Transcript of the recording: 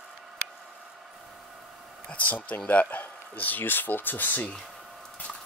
That's something that is useful to see.